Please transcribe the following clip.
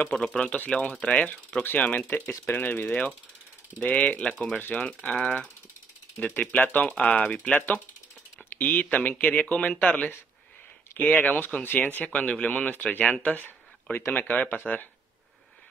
Por lo pronto así la vamos a traer. Próximamente esperen el video de la conversión de triplato a biplato. Y también quería comentarles que hagamos conciencia cuando inflemos nuestras llantas. Ahorita me acaba de pasar.